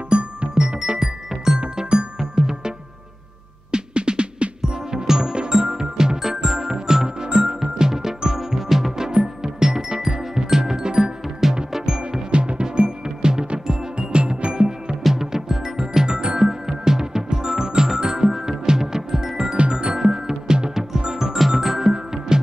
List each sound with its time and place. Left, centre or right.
0.1 s music: right
0.6 s music: right
1.0 s music: centre
1.6 s music: right
3.7 s music: right
12.3 s music: right
15.1 s music: centre
16.4 s music: centre